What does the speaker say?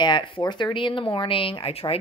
At 4:30 in the morning. I tried